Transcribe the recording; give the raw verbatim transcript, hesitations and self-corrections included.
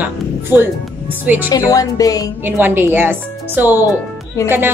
Full switch yun. In One day. In one day, yes. So, kanang.